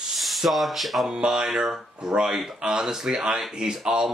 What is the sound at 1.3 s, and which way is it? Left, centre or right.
Speech, centre.